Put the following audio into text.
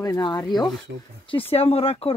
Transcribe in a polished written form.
Venario. Ci siamo raccordati.